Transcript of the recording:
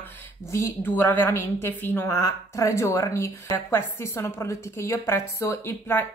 Vi dura veramente fino a 3 giorni. Questi sono prodotti che io apprezzo. Il